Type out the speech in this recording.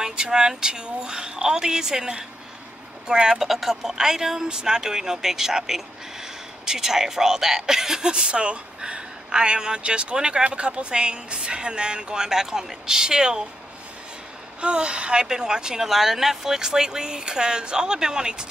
Going to run to Aldi's and grab a couple items. Not doing no big shopping. Too tired for all that. So I am just going to grab a couple things and then going back home to chill. Oh, I've been watching a lot of Netflix lately because all I've been wanting to